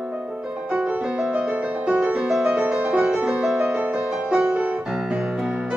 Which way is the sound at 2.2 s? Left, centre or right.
Centre.